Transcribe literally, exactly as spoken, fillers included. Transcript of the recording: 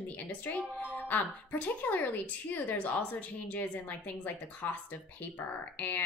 The industry. Um, particularly too, there's also changes in like things like the cost of paper and.